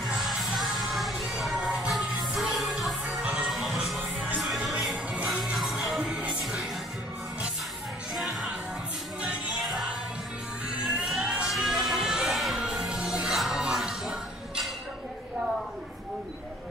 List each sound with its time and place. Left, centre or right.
0.0 s music: centre
8.1 s music: centre
10.8 s a sound: centre